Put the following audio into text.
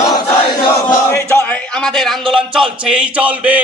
আমাদের আন্দোলন চলছেই চলবে।